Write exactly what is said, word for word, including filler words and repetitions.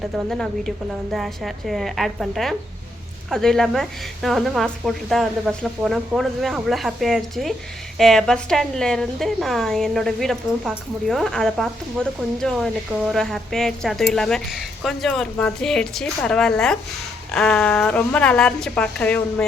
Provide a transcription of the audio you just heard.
வந்து நான் வீடியோக்குள்ளே வந்து ஆட் பண்ணுறேன். அதுவும் இல்லாமல் நான் வந்து மாஸ்க் போட்டுட்டு தான் வந்து பஸ்ஸில் போனேன். போனதுமே அவ்வளோ ஹாப்பியாகிடுச்சு. பஸ் ஸ்டாண்ட்லேருந்து நான் என்னோடய வீடை போய் பார்க்க முடியும். அதை பார்க்கும்போது கொஞ்சம் எனக்கு ஒரு ஹாப்பியாகிடுச்சு. அதுவும் இல்லாமல் கொஞ்சம் ஒரு மாதிரி ஆயிடுச்சு. பரவாயில்ல, ரொம்ப நல்லா இருந்துச்சு பார்க்கவே உண்மையாக.